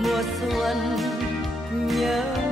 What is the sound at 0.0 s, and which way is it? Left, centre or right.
Music, centre.